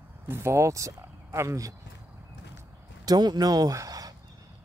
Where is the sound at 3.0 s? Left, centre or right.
Right.